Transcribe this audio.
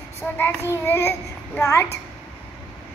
So that he will not.